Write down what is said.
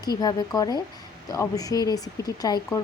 কিভাবে করে। তো অবশ্যই এই রেসিপিটি ট্রাই করবেন।